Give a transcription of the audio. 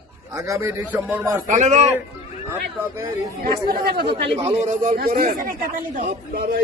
আগামী ডিসেম্বর মাস থেকে আপনাদের স্কুল ভালো রেজাল্ট করেন আপনারা।